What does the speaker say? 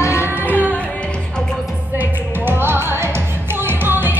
I heard I was the second one. For you only.